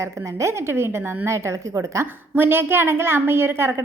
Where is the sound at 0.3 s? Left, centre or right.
Right.